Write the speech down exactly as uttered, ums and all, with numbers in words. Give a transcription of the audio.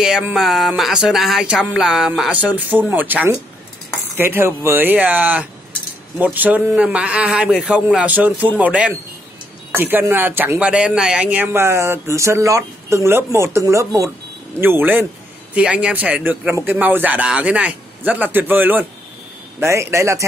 Em mã sơn A hai trăm là mã sơn full màu trắng kết hợp với một sơn mã A hai mười không là sơn full màu đen. Chỉ cần trắng và đen này anh em cứ sơn lót từng lớp một, từng lớp một nhủ lên thì anh em sẽ được một cái màu giả đá thế này, rất là tuyệt vời luôn. Đấy, đấy là theo.